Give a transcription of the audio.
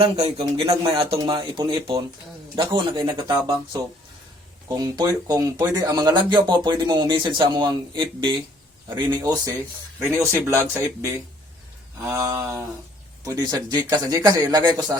Lang kay kung ginagmay atong maipon-ipon, dako na kay nagatabang. So kung pwede ang mga lagyo po, pwede mo message sa amo ang FB, Rini Ose, Rini Ose Vlog sa FB. Pwede sa GCash. Ang GCash ilagay ko sa